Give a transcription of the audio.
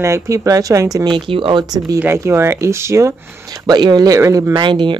Like, people are trying to make you out to be like you're an issue, but you're literally minding your